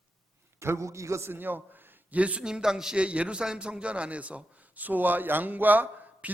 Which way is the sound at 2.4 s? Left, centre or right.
Centre.